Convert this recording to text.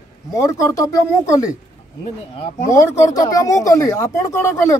ମୋର କର୍ତ୍ତବ୍ୟ ମୁଁ କଲି, ମୋର କର୍ତ୍ତବ୍ୟ ମୁଁ କଲି, ଆପଣ କ'ଣ କଲେ?